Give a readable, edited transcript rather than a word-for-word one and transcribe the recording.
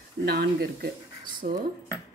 4 இருக்குது. ஸோ